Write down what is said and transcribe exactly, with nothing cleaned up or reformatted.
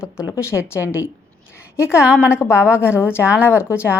భక్తులకు షేర్ చేయండి. ఇక మనకు బాబాగారు చాలా వరకు చాలా.